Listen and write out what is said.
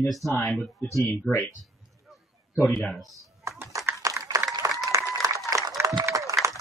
His time with the team great. Cody Dennis.